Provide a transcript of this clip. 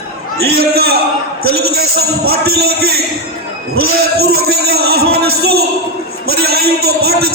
ఈ యొక్క తెలుగుదేశం పార్టీలోకి హృదయపూర్వకంగా ఆహ్వానిస్తూ, మరి ఆయనతో పాటు.